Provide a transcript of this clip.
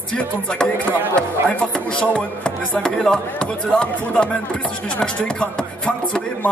Unser Gegner. Einfach zuschauen ist ein Fehler. Rüttel am Fundament, bis ich nicht mehr stehen kann. Fang zu leben an.